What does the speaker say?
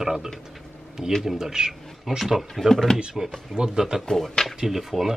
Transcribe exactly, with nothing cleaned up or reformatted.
Радует. Едем дальше. Ну что, добрались мы вот до такого телефона.